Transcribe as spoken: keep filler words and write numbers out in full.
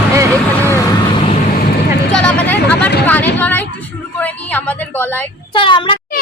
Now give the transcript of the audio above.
এখানে এখানে চল, আমাদের আবার গানের লড়াই একটু শুরু করে নিই আমাদের গলায়। চল আমরা।